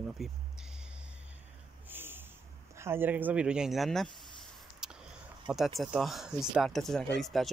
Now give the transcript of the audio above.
Napi. Hát gyerekek, ez a videó ennyi lenne. Ha tetszett a lisztár, tetszenek a lisztár.